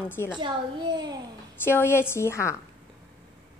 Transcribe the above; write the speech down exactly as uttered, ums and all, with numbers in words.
记了。九月。九月几号？